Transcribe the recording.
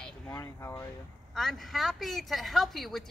Good morning, how are you? I'm happy to help you with